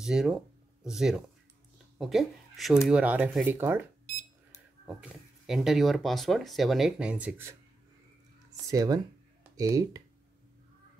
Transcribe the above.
0 0. Okay, show your RFID card. Okay, enter your password 7896 78.